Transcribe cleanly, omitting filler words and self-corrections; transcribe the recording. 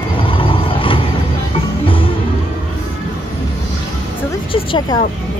So let's just check out